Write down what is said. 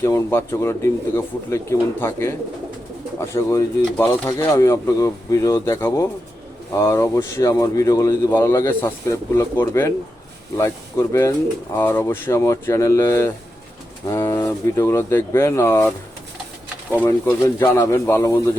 কেমন বাচ্চাগুলো ডিম থেকে ফুটলে কেমন থাকে। আশা করি যদি ভালো থাকে আমি আপনাকে ভিডিও দেখাবো। আর অবশ্যই আমার ভিডিওগুলো যদি ভালো লাগে সাবস্ক্রাইবগুলো করবেন, লাইক করবেন, আর অবশ্যই আমার চ্যানেলে ভিডিওগুলো দেখবেন আর কমেন্ট করবেন, জানাবেন ভালো মন্দ।